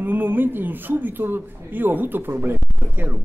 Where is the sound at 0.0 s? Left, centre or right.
Right.